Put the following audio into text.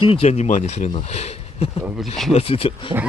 У тебя нема ни хрена.